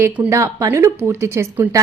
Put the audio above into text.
లేకుండా పనులు పూర్తి చేసుకుంటారు.